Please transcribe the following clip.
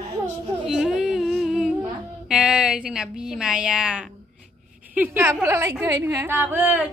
ओइ जोंना बिमाया गाबलालायखोहाय नोंहा? गाबो।